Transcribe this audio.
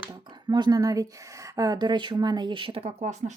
Так, можна навіть, до речі, у мене є ще така класна.